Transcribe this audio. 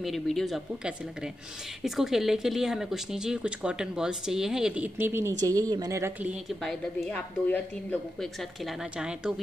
मेरे वीडियोज़ आपको कैसे लग रहे हैं। इसको खेलने के लिए हमें कुछ नहीं चाहिए, कुछ कॉटन बॉल्स चाहिए हैं। यदि इतनी भी नहीं चाहिए, ये मैंने रख ली है कि bye the way आप 2 या 3 लोगों को एक साथ खिलाना चाहें तो भी।